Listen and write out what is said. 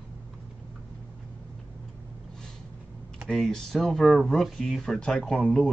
A silver rookie for Tyquan Lewis.